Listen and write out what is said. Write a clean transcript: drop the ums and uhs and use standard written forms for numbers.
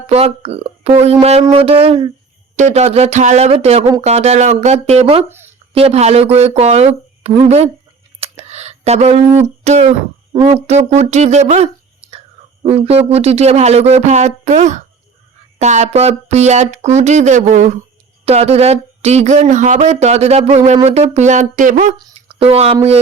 পরিমাণ মতো যতটা ঝাল হবে সেরকম কাঁচা লঙ্কা দেবো, দিয়ে ভালো করে করো ভুলবে। তারপর রুক্ত রুক্ত কুচি দেবো, রুক্ত কুচি দিয়ে ভালো করে ভাজবো। তারপর পেঁয়াজ কুচি দেবো, যতটা চিকেন হবে ততটা পরিমাণ মতো পেঁয়াজ দেবো। তো আমি।